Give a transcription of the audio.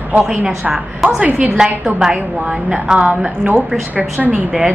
Okay na siya. Also, if you'd like to buy one, no prescription needed.